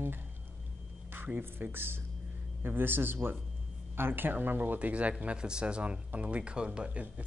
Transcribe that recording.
Prefix, if this is what, I can't remember what the exact method says on the LeetCode, but it